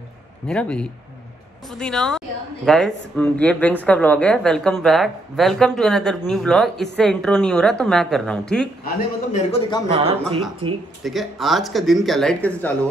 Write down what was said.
मेरा भी। गाइस ये विंग्स का व्लॉग है। Welcome back, welcome to another new vlog. इससे इंट्रो नहीं हो रहा तो मैं कर रहा हूँ, ठीक? हाँ, नहीं, मतलब मेरे को दिखा, मैं करूँगा। हाँ, ठीक, ठीक। ठीक है, आज का दिन क्या, लाइट कैसे चालू हो?